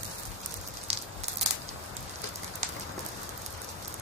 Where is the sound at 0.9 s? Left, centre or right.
Centre.